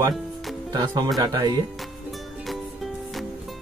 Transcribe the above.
Transformer data है ये।